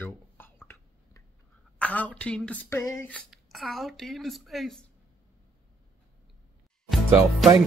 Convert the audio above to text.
Out. Out in the space. Out in the space. So thank